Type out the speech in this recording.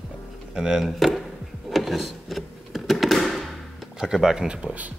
And then just click it back into place.